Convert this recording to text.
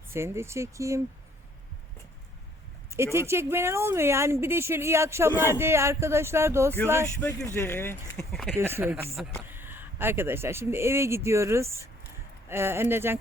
Seni de çekeyim. Etek çekmeden olmuyor yani. Bir de şöyle iyi akşamlar de arkadaşlar, dostlar. Görüşmek üzere. Görüşmek üzere. Arkadaşlar, şimdi eve gidiyoruz. Endercan.